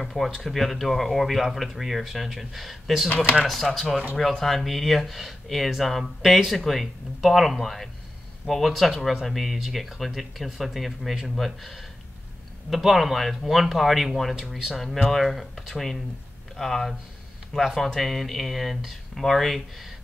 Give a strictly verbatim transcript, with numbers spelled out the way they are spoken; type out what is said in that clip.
Reports could be out the door or be offered a three-year extension. This is what kind of sucks about real-time media is um, basically the bottom line. Well, what sucks about real-time media is you get conflicting information, but the bottom line is one party wanted to re-sign Miller between uh, LaFontaine and Murray.